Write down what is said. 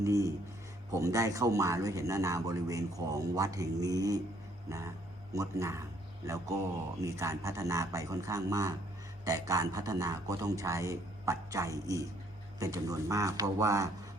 นี่ผมได้เข้ามาด้วยเห็นนานาบริเวณของวัดแห่งนี้นะงดงาม แล้วก็มีการพัฒนาไปค่อนข้างมาก แต่การพัฒนาก็ต้องใช้ปัจจัยอีกเป็นจำนวนมาก เพราะว่า